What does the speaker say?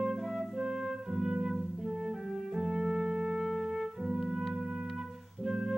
(no speech)